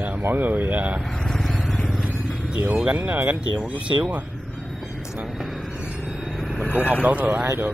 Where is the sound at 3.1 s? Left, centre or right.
Right.